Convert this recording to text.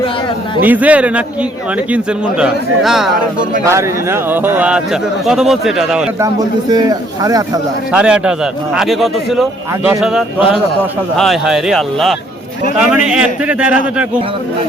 নিজের না কি মানে কিনছেন কোনটা? না, বাড়ির না। ও আচ্ছা, কত বলছে এটা তাহলে? দাম বলতেছে 8,500। 8,500। আগে কত ছিল? 10,000। 10,000। হায় হায় রে আল্লাহ, তার মানে 1 থেকে 1,500 টাকা কম।